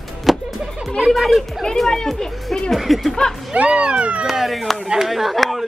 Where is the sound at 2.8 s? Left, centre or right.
Centre.